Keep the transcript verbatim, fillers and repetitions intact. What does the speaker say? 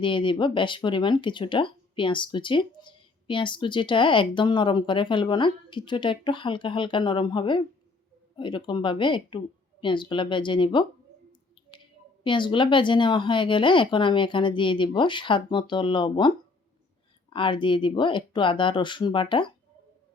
দিয়ে দিব বেশ পরিমাণ কিছুটা পেঁয়াজ কুচি। পেঁয়াজ কুচিটা একদম নরম করে ফেলবো না, কিছুটা একটু হালকা হালকা নরম হবে ওইরকমভাবে একটু পেঁয়াজগুলো ভেজে নিব। পেঁয়াজগুলো ভেজে নেওয়া হয়ে গেলে এখন আমি এখানে দিয়ে দিব স্বাদ মতো লবণ, আর দিয়ে দিব একটু আদা রসুন বাটা।